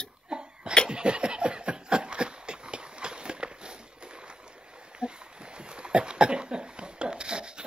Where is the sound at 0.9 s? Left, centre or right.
Right.